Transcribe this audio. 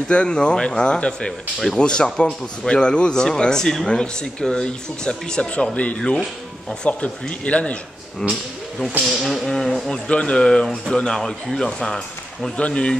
Capitaine, non? Ouais, tout à fait. Ouais. Les grosses charpentes pour soutenir la lauze. C'est pas que c'est lourd, c'est qu'il faut que ça puisse absorber l'eau en forte pluie et la neige. Donc on se donne un recul, enfin on se donne une